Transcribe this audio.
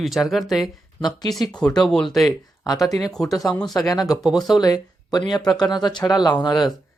विचार करते, नक्कीच ही खोटं बोलते. आता तिने खोटं सांगून सगळ्यांना गप्प बसवलंय, पण मी या प्रकरणाचा छडा लावणारच.